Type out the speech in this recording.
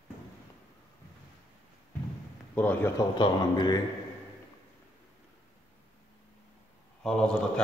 Bura yataq otağının biri. Hal-hazırda.